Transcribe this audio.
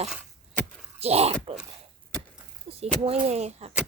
แจก คือสิหัวใหญ่ค่ะ